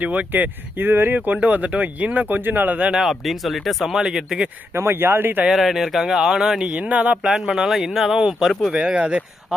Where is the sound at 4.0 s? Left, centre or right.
Centre.